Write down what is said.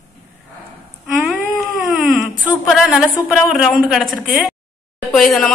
சூப்பரா, நல்லா சூப்பரா ஒரு ரவுண்டு கிடச்சிருக்கு. இப்போ இதை நம்ம